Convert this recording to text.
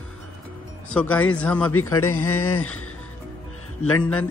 So guys, हम अभी खड़े हैं लंदन।